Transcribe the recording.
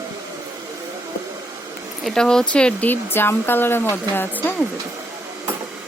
এটা হচ্ছে ডিপ জাম কালারের মধ্যে আছে।